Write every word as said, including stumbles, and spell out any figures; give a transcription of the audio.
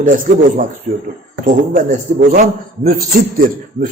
Nesli bozmak istiyordur. Tohum ve nesli bozan müfsittir.